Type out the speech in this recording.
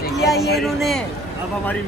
लिया ये इन्होंने। अब हमारी।